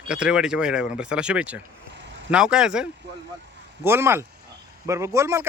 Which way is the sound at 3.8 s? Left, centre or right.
Centre.